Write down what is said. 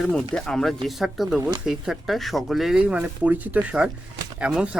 এর মধ্যে আমরা যে সারটা দেবো সেই সারটা সকলেরই মানে পরিচিত সার, এমন সার।